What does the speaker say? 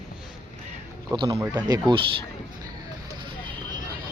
কত নম্বর এটা? 21।